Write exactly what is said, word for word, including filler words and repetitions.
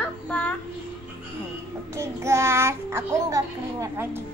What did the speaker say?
Apa? Oke guys, aku nggak keringat lagi.